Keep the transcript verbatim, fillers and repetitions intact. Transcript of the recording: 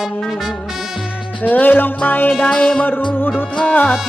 น เคยลองไปใดมารู้ดูท่า